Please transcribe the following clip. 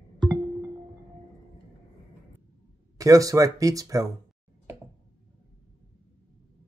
Kioswek Beach Pill.